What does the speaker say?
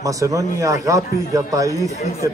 Μας ενώνει η αγάπη για τα ήθη και